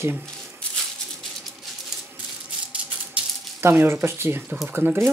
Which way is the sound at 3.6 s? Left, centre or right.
Right.